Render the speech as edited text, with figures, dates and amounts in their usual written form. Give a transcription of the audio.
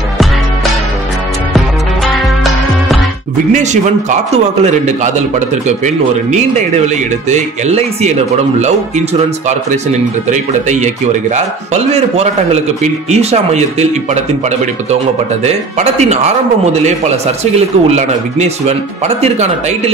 விக்னேஷ் சிவன் காத்து வாக்குல ரெண்டு காதல் படத்திற்கு பின் ஒரு நீண்ட இடைவெளி எடுத்து LIC எனப்படும் love insurance corporation என்ற திரைப்படத்தை இயக்கி வருகிறார். பல்வேறு போராட்டங்களுக்கு பின் ஈஷா மையத்தில் இப்படத்தின் படப்பிடிப்பு துவங்கப்பட்டது. படத்தின் ஆரம்பம் முதலே பல சர்ச்சைகளுக்கு உள்ளான விக்னேஷ் சிவன் படத்திற்கான டைட்டில்